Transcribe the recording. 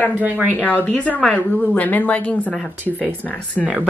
I'm doing right now, these are my Lululemon leggings, and I have two face masks in there.